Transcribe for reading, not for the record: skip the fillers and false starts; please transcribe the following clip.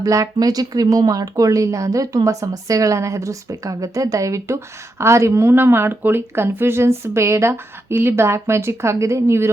Black magic remove ಮಾಡ್ಕೊಳ್ಳಿಲ್ಲ ಅಂದರೆ ತುಂಬ ಸಮಸ್ಯೆಗಳನ್ನು ಎದುರಿಸ್ಬೇಕಾಗತ್ತೆ. ದಯವಿಟ್ಟು ಆ ರಿಮೂವ್ನ ಮಾಡ್ಕೊಳ್ಳಿ, ಕನ್ಫ್ಯೂಷನ್ಸ್ ಬೇಡ. ಇಲ್ಲಿ ಬ್ಲ್ಯಾಕ್ ಮ್ಯಾಜಿಕ್ ಆಗಿದೆ, ನೀವಿರೋ.